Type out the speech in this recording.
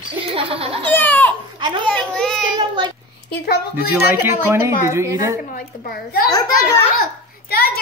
Yeah. I don't think he's gonna like. He's probably not Did you like it, Quinny? Did you eat it? Gonna like the barf.